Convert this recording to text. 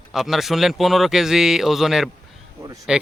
আপনারা শুনলেন 15 কেজি ওজনের।